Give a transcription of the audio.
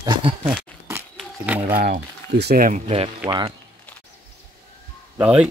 Xin mời vào, cứ xem, đẹp quá. Đấy.